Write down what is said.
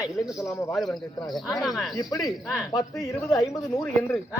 இல்லைன்னு சொல்லாம வாரி வழங்கியிருக்கிறாங்க. இப்படி 10, 20, 50, 100 என்று.